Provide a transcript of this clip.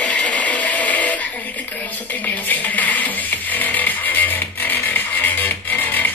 I think the girls with their nails done.